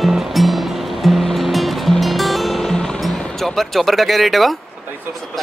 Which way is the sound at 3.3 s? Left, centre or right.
Centre.